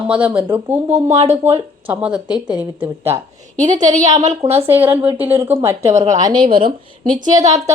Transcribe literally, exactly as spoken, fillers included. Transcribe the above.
சம்மதம் என்று பூம்பூம் மாடு போல் சம்மதத்தை தெரிவித்து விட்டார். இது தெரியாமல் குணசேகரன் வீட்டில் இருக்கும் மற்றவர்கள் அனைவரும் நிச்சயதார்த்தம்.